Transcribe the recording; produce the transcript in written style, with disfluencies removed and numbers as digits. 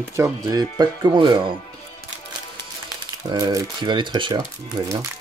Carte des Pack Commander, qui valait très cher d'ailleurs.